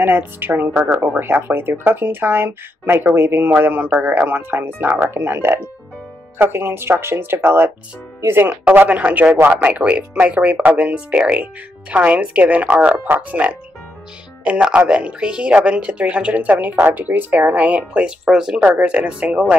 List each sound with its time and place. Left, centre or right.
0.0 s speech: right
8.5 s speech: centre